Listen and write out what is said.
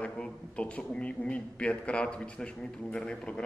Jako to, co umí, umí pětkrát víc, než umí průměrný programátor.